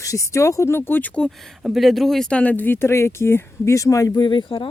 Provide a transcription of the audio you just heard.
Шістьох одну кучку, а біля другої стане дві-три, які більш мають бойовий характер.